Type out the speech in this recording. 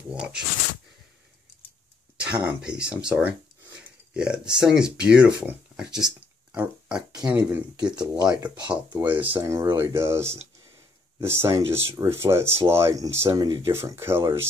Watch. Timepiece, I'm sorry. Yeah, this thing is beautiful. I can't even get the light to pop the way this thing really does. This thing just reflects light in so many different colors.